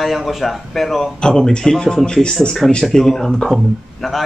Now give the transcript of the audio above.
Aber mit Hilfe von Christus kann ich dagegen ankommen.